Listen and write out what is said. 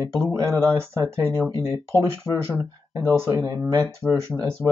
Blue anodized titanium in a polished version and also in a matte version as well.